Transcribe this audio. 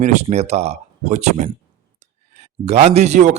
Communist నేత Ho Chi Minh. Gandhiji ఒక